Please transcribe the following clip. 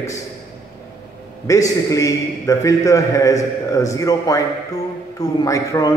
Basically, the filter has a 0.22 micron.